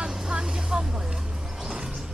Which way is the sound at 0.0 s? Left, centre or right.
Right.